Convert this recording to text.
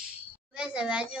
Bese baju.